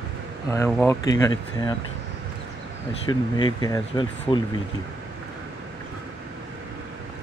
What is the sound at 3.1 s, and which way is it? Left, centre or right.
Speech, centre.